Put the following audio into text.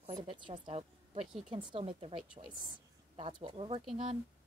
Quite a bit stressed out, but he can still make the right choice. That's what we're working on.